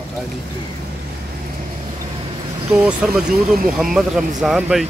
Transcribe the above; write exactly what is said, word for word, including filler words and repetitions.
तो सर मौजूद हूँ मोहम्मद रमज़ान भाई।